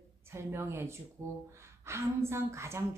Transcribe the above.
설명해주고 항상 가장.